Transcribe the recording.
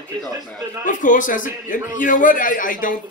Of course, you know what? I don't.